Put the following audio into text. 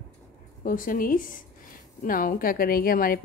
Question is now क्या करेंगे हमारे।